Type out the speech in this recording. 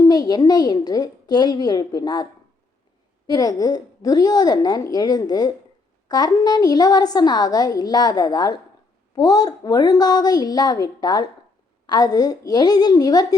என்ன என்று கேள்வி எழுப்பினார். பிறகு துரியோதனன் எழுந்து, கர்ணன் இளவரசனாக இல்லாததால் போர் ஒழுங்காக இல்லாவிட்டால் அது எளிதில் நிவர்த்தி.